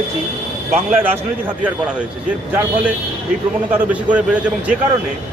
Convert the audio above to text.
বাংলায় রাজনৈতিক হাতিয়ার করা হয়েছে, যার ফলে এই প্রবণতা আরও বেশি করে বেড়েছে এবং যে কারণে।